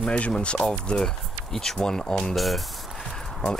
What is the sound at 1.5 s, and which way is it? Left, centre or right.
Speech, centre.